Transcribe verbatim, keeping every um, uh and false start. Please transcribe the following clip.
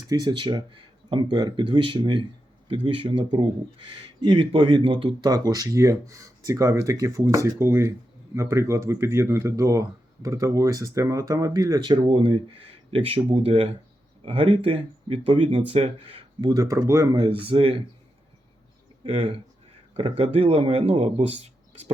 тисяча ампер, підвищений, підвищену напругу. І відповідно тут також є цікаві такі функції, коли, наприклад, ви під'єднуєте до бортової системи автомобіля, червоний, якщо буде горіти, відповідно, це буде проблеми з е, крокодилами, ну або з